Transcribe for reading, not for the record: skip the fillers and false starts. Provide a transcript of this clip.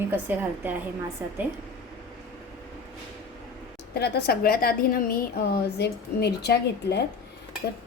मी कसे घालते आहे मासा ते. तर आता सगळ्यात आधी ना मी जे मिरच्या घेतल्या आहेत तर.